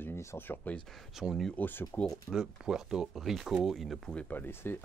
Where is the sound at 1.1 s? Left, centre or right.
Centre.